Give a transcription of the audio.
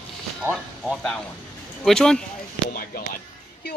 I want that one. Which one? Oh my god.